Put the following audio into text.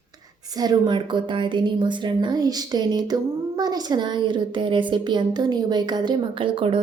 Serve ಮಾಡ್ಕೋತಾ ಇದ್ದೀನಿ ಮೊಸರನ್ನ. ಇಷ್ಟೇ, ತುಂಬಾ ಚೆನ್ನಾಗಿರುತ್ತೆ ರೆಸಿಪಿ ಅಂತೂ. ನೀವು ಬೇಕಾದರೆ ಮಕ್ಕಳು ಕೊಡೋ.